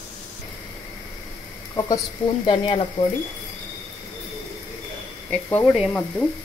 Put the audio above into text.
ఒక స్పూన్ ధనియాల పొడి, ఎక్కువ కూడా ఏమద్దు.